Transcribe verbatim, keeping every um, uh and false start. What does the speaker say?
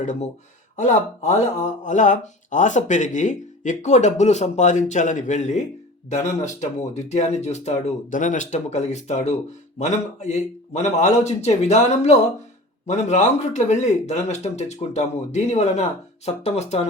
అలా అలా అలా ఆశ పెరిగి ఎక్కువ డబ్బులు సంపాదించాలని వెళ్ళి ధన నష్టము, ద్వితీయాన్ని చూస్తాడు, ధన నష్టము కలిగిస్తాడు. మనం మనం ఆలోచించే విధానంలో మనం రాంగ్ రూట్లో వెళ్ళి ధన నష్టం తెచ్చుకుంటాము. దీని వలన సప్తమ స్థానం.